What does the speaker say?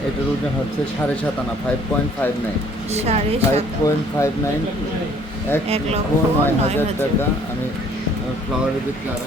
এটার ওজন হচ্ছে 7.5 আনা, 5.59। 7.5। 5.59, 1,09,000 টাকা। আমি ফ্লাওয়ারের ভিতরে।